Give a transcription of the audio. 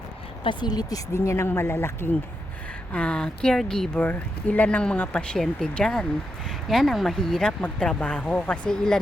Facilities din yan ng malalaking caregiver. Ilan ang mga pasyente dyan. Yan ang mahirap magtrabaho kasi ilan.